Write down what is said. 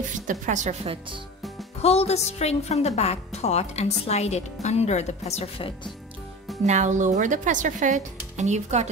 Lift the presser foot. Pull the string from the back taut and slide it under the presser foot. Now lower the presser foot and you've got a